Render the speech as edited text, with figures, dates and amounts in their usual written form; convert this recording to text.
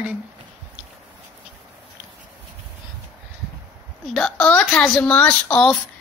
The Earth has a mass of